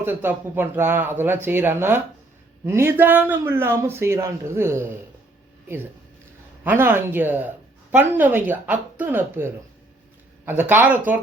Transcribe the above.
தப்பு பண்ணுறான், அதெல்லாம் செய்கிறான்னா நிதானம் இல்லாமல் செய்கிறான்றது இது. ஆனால் இங்கே பண்ணவங்க அத்தனை பேரும் அந்த காரை.